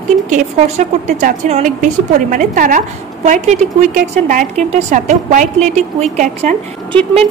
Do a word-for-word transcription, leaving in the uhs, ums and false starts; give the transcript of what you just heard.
স্কিনকে ফর্সা করতে চাচ্ছেন অনেক বেশি পরিমাণে, তারা White Lady Quick Action night ক্রিমটার সাথে White Lady Quick Action treatment।